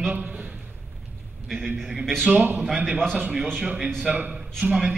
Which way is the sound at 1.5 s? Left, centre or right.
Centre.